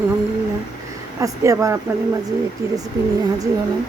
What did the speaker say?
আলহামদুলিল্লাহ। আজকে আবার আপনাদের মাঝে একটি রেসিপি নিয়ে হাজির হলাম।